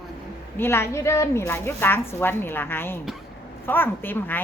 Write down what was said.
นี่ล่ะอยู่เดิ่นนี่ล่ะอยู่กลางสวนนี่ล่ะไหทองเต็มไห